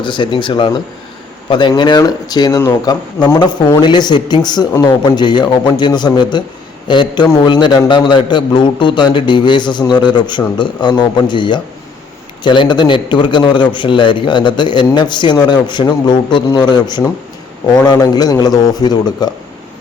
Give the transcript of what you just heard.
സെറ്റിങ്സുകളാണ്. അപ്പോൾ അതെങ്ങനെയാണ് ചെയ്യുന്നത് നോക്കാം. നമ്മുടെ ഫോണിലെ സെറ്റിങ്സ് ഒന്ന് ഓപ്പൺ ചെയ്യുക. ഓപ്പൺ ചെയ്യുന്ന സമയത്ത് ഏറ്റവും മുകളിൽ നിന്ന് രണ്ടാമതായിട്ട് Bluetooth and devices എന്ന് പറയുന്നൊരു ഓപ്ഷൻ ഉണ്ട്. അതൊന്ന് ഓപ്പൺ ചെയ്യുക. ചിലതിന്റെ അകത്ത് നെറ്റ്വർക്ക് എന്ന് പറഞ്ഞ ഓപ്ഷനിലായിരിക്കും. അതിന്റെ അകത്ത് NFC എന്ന് പറഞ്ഞ ഓപ്ഷനും ബ്ലൂടൂത്ത് എന്ന് പറഞ്ഞ ഓപ്ഷനും ഓൺ ആണെങ്കിൽ നിങ്ങളത് ഓഫ് ചെയ്ത് കൊടുക്കുക.